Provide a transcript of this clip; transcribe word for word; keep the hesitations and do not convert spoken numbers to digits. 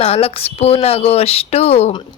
ನಾಲ್ಕು ಸ್ಪೂನ್ ಆಗುವಷ್ಟು.